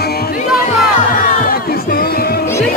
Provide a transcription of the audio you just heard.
Pakistan.